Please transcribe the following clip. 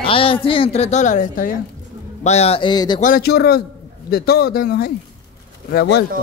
Ah, sí, en $3, está bien. Vaya, ¿de cuáles churros? De todos, denos ahí. Revuelto.